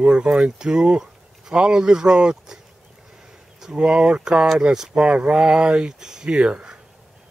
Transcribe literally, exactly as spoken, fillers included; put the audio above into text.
We're going to follow the road to our car that's parked right here.